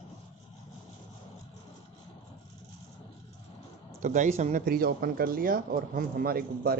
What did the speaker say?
तो गाइस हमने fridge open कर लिया और हम हमारे गुब्बारे।